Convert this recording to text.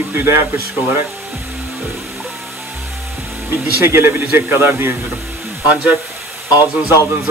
Büyüklüğü de yaklaşık olarak bir dişe gelebilecek kadar diyebilirim. Ancak ağzınıza aldığınızda